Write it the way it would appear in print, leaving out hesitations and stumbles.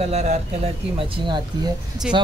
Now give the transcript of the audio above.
Colour, हर colour की matching आती है। सब।